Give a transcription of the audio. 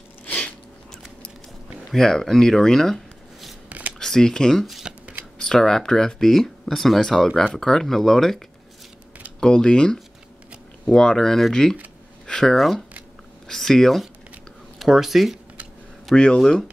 We have a Nidorina, Sea King, Staraptor FB, that's a nice holographic card, Melodic, Goldeen, Water Energy, Pharaoh, Seal, Horsey, Riolu.